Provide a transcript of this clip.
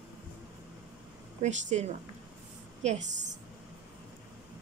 Question mark. Yes.